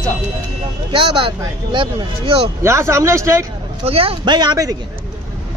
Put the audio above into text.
क्या बात है, लेफ्ट में यो। यहाँ सामने स्ट्रेट। हो गया। भाई यहाँ पे देखिए।